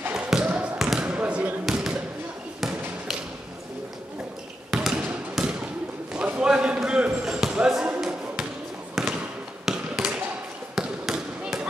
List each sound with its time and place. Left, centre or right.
0.1 s basketball bounce: centre
1.0 s basketball bounce: centre
4.6 s basketball bounce: centre